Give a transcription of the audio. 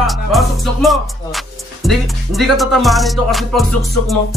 Oh, suksok mo. Hindi ka tatamaan ito kasi pag suksok mo.